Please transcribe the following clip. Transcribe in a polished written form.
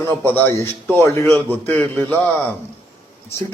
ಅನ್ನೋ ಪದ ಎಷ್ಟೋ ಹಳ್ಳಿಗಳಲ್ಲಿ ಗೊತ್ತೇ ಇರಲಿಲ್ಲ. ಸಿಟಿ.